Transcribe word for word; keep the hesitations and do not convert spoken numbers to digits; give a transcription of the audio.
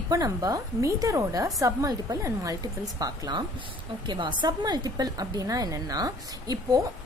இப்போ நம்ம மீட்டரோட sub multiple and multiples பார்க்கலாம், ஓகேவா? சப் மல்டிபிள் அப்படின்னா என்னன்னா, இப்போ